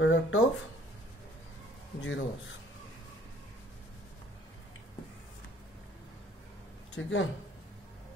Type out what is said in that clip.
Product of zeros, ठीक है।